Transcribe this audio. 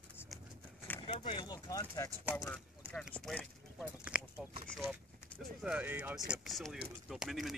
To give everybody a little context while we're kind of just waiting, we'll probably have a few more folks to show up. This was obviously a facility that was built many, many